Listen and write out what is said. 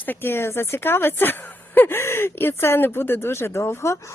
Таки зацікавиться, і це не буде дуже довго.